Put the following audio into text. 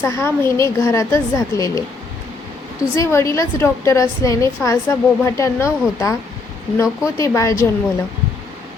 6 महिने घरातच झाकलेले. तुझे वडीलच डॉक्टर असल्याने फारसा बोभाटा न होता नको ते बाळ जन्मलं.